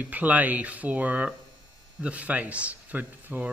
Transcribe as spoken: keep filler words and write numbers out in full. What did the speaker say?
Play for the face, for, for.